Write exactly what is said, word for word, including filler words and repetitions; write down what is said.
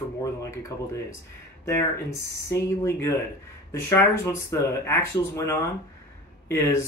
For more than like a couple days. They're insanely good. The Shires, once the axials went on, is